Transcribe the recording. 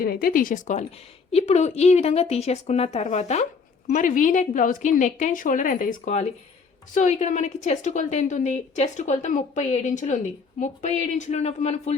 అయితే తీసేసుకోవాలి. ఇప్పుడు ఈ విధంగా తీసేసుకున్న తర్వాత మరి వీ నెక్ బ్లౌజ్కి neck and shoulder ఎంత తీసుకోవాలి? సో ఇక్కడ మనకి చెస్ట్ కొలత ఎంత ఉంది? చెస్ట్ కొలత 37 ఇంచులు ఉంది. 37 ఇంచులు ఉన్నప్పుడు మనం ఫుల్